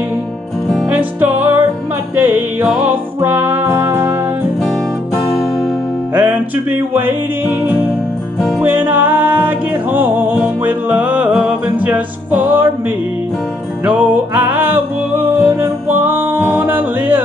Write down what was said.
And start my day off right. And to be waiting when I get home with love and just for me. No, I wouldn't want to live.